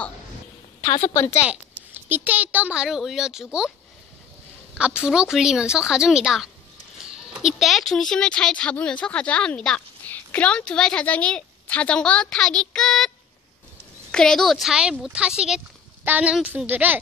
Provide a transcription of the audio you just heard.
다섯 번째, 밑에 있던 발을 올려주고 앞으로 굴리면서 가줍니다. 이때 중심을 잘 잡으면서 가줘야 합니다. 그럼 두발 자전거 타기 끝! 그래도 잘 못하시겠다는 분들은